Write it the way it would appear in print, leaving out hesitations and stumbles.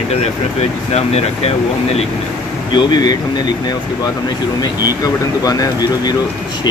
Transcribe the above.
Reference wait जितना हमने रखा है वो हमने लिखना है। जो भी वेट हमने लिखना है उसके बाद हमने शुरू में ई का बटन दबाना है, 006।